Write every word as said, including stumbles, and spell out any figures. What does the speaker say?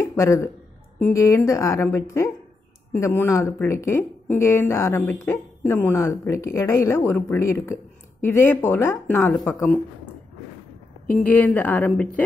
வருது. இங்கேருந்து ஆரம்பித்து இந்த மூணாவது புள்ளிக்கு, இங்கேருந்து ஆரம்பித்து இந்த மூணாவது புள்ளிக்கு இடையில ஒரு புள்ளி இருக்குது. இதே போல் நாலு பக்கமும் இங்கேருந்து ஆரம்பித்து.